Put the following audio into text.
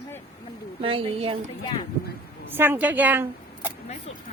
มาอีกยัง สั่งจักอย่าง ไม่สุดค่ะ